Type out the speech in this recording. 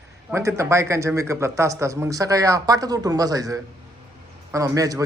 म्हणतात ना बायकांच्या मेकअपला तास तास, मग सकाळी पाटच उठून बसायचं म्हणा मॅच.